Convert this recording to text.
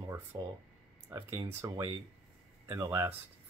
More full. I've gained some weight in the last